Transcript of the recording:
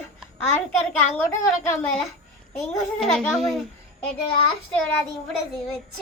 ആൾക്കാർക്ക് അങ്ങോട്ടും നടക്കാൻ മേല, ഇങ്ങോട്ടും നടക്കാൻ മേല. ഏറ്റവും ലാസ്റ്റ് ഒരാൾ ഇവിടെ വെച്ചു.